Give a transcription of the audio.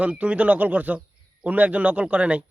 এখন তুমি তো নকল করছো, অন্য একজন নকল করে নাই।